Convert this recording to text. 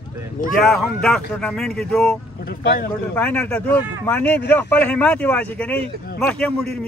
بیا هم دا ټورنامنټ کې دو کوارټر فاینل ته دو معنی دا خپل همت یې واجی کنه، مخکې هم ډېر.